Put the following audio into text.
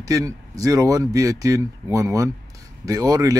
1801 B1811. They all relate.